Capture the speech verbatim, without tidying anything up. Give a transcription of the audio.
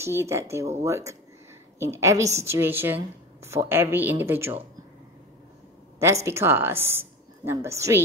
That they will work in every situation for every individual. That's because number three.